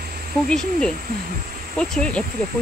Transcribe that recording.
보기 힘든 꽃을 예쁘게.